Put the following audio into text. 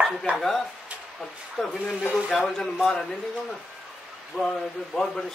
छिप्यागा और तब इन्हें निकल जावल जन मारा नहीं निकलना बहुत बड़े।